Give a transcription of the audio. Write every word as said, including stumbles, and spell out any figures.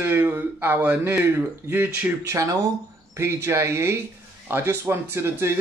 To our new YouTube channel, P J E. I just wanted to do